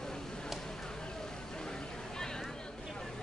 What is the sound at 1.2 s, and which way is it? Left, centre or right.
Vehicle, centre.